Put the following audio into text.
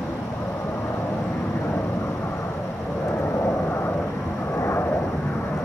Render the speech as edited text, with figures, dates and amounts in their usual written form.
(no speech)